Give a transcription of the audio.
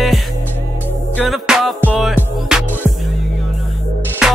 Gonna fall for it.